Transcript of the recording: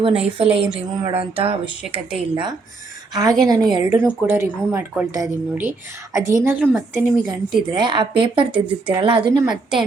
ನೈಫಲ್ಲೇ ಏನು ರಿಮೂವ್ ಮಾಡೋವಂಥ ಅವಶ್ಯಕತೆ ಇಲ್ಲ. ಹಾಗೆ ನಾನು ಎರಡನ್ನೂ ಕೂಡ ರಿಮೂವ್ ಮಾಡ್ಕೊಳ್ತಾ ಇದ್ದೀನಿ ನೋಡಿ. ಅದೇನಾದರೂ ಮತ್ತೆ ನಿಮಗೆ ಅಂಟಿದ್ರೆ ಆ ಪೇಪರ್ ತೆಗೆದಿರ್ತೀರಲ್ಲ, ಅದನ್ನೇ ಮತ್ತೆ.